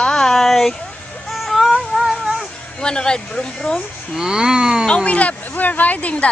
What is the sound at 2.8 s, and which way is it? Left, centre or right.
Speech, centre.